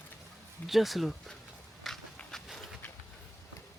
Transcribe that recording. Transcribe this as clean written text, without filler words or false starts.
Just look.